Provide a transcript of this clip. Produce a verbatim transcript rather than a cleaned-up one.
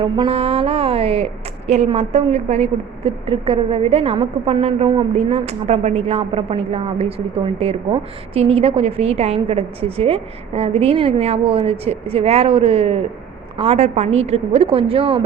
ரொம்ப நாளாக எல் மற்றவங்களுக்கு பண்ணி கொடுத்துட்ருக்கறத விட நமக்கு பண்ணணும் அப்படின்னா அப்புறம் பண்ணிக்கலாம் அப்புறம் பண்ணிக்கலாம் அப்படின்னு சொல்லி தோணிகிட்டே இருக்கும். சரி, இன்றைக்கி தான் கொஞ்சம் ஃப்ரீ டைம் கிடச்சிச்சு. திடீர்னு எனக்கு ஞாபகம் வந்துச்சு. சரி, வேறு ஒரு ஆர்டர் பண்ணிகிட்ருக்கும்போது கொஞ்சம்.